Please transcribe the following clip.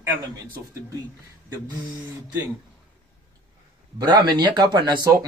Elements of the beat, the thing. Bra ameniweka hapa na so.